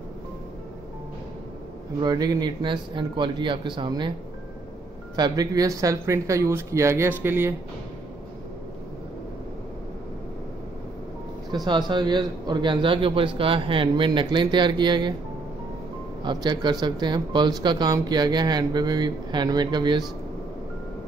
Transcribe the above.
Embroidery की neatness and quality आपके सामने। फैब्रिक भी सेल्फ प्रिंट का यूज़ किया गया इसके लिए। इसके साथ साथ भी ऑर्गेन्जा के ऊपर इसका हैंडमेड नेकलाइन तैयार किया गया, आप चेक कर सकते हैं। पर्ल्स का काम किया गया हैंड पे भी, हैंडमेड का भी।